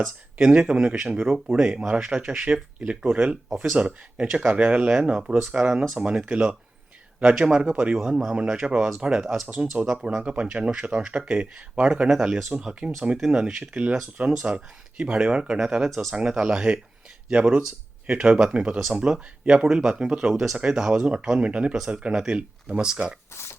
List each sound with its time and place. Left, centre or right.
0.4 s speech: centre
2.0 s speech: centre
2.4 s speech: centre
16.4 s speech: centre
18.8 s speech: centre
20.3 s speech: centre
23.3 s speech: left